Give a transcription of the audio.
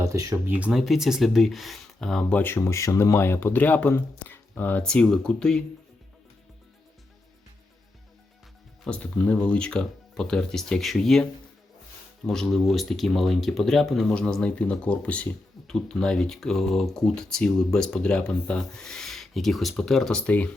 Щоб їх знайти, ці сліди. Бачимо, що немає подряпин, цілі кути. Ось тут невеличка потертість, якщо є. Можливо, ось такі маленькі подряпини можна знайти на корпусі. Тут навіть кут цілий без подряпин та якихось потертостей.